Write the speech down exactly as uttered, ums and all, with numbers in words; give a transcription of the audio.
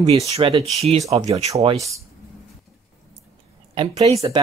With shredded cheese of your choice. And place the